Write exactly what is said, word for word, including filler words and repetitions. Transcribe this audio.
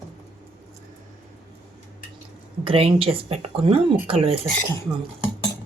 Grind చేసి పెట్టుకున్న ముక్కలు వేసేసుకుంటున్నాను.